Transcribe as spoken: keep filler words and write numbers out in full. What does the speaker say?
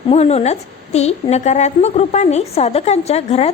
म्हणूनच ती नकारात्मक रूपाने साधकांच्या घरात.